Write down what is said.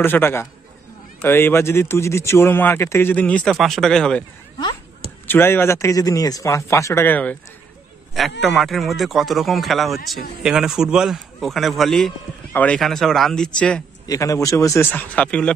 1500 টাকা। তো এবার যদি তুই যদি চোর মার্কেট থেকে যদি নিস তা 500 টাকায় হবে। চুড়াই বাজার থেকে যদি নিস 500 টাকায় হবে। একটা মাঠের মধ্যে কত রকম খেলা হচ্ছে, এখানে ফুটবল, ওখানে ভলি, আবার এখানে সব রান দিচ্ছে, এখানে বসে বসে সাফিউল্লাহ।